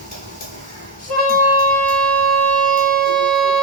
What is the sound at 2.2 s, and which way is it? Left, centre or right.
Siren, right.